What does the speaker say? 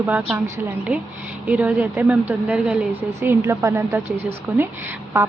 శుభాకాంక్షలు అండి. ఈరోజు అయితే మేము తొందరగా లేసేసి ఇంట్లో పనంతా చేసేసుకొని పాప.